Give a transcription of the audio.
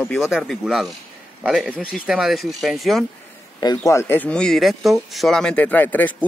Monopivote articulado, ¿vale? Es un sistema de suspensión el cual es muy directo, solamente trae tres